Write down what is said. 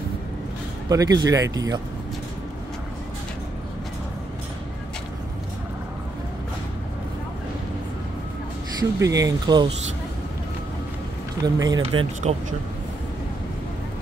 But it gives you the idea. Should be getting close to the main event sculpture.